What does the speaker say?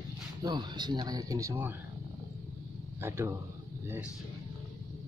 Oh, isinya kayak gini semua. Aduh, yes.